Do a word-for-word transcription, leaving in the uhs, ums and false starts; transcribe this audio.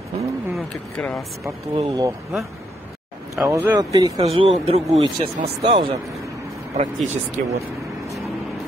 Ну, как раз поплыло, да? А уже вот перехожу другую часть моста уже практически вот.